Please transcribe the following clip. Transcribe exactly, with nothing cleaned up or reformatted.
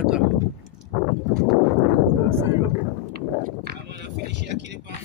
I'm gonna finish your clip.